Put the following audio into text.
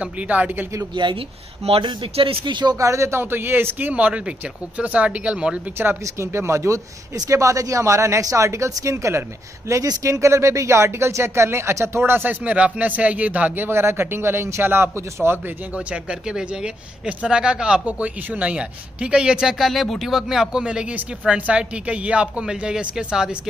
Complete article की look आएगी। Model picture इसकी शो कर देता हूं, तो ये इसकी मॉडल पिक्चर, खूबसूरत सा article, model picture आपकी स्क्रीन पे मौजूद। इसके बाद है जी हमारा next article skin colour में। ले जी स्किन कलर में भी ये आर्टिकल चेक कर लें। अच्छा थोड़ा सा इसमें रफनेस है, ये धागे वगैरह कटिंग वाले इंशाल्लाह आपको जो स्टॉक भेजेंगे वो चेक करके भेजेंगे, इस तरह का आपको कोई इशू नहीं आए, ठीक है। ये चेक कर लें, बूटी वर्क में आपको मिलेगी इसकी फ्रंट साइड, ठीक है। ये आपको मिल जाएगा इसके साथ इसके।